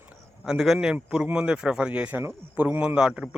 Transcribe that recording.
అందుకని నేను పురుగు మందే ప్రిఫర్ చేశాను. పురుగు మందు ఆ ట్రిప్.